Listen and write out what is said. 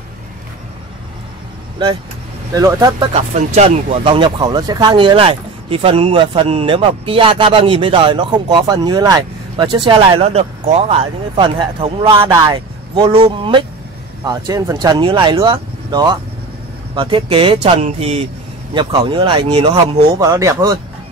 Đây, nội thất tất cả phần trần của dòng nhập khẩu nó sẽ khác như thế này. Thì phần nếu mà Kia K3000 bây giờ nó không có phần như thế này. Và chiếc xe này nó được có cả những cái phần hệ thống loa đài, volume, mic ở trên phần trần như này nữa. Đó. Và thiết kế trần thì nhập khẩu như thế này nhìn nó hầm hố và nó đẹp hơn.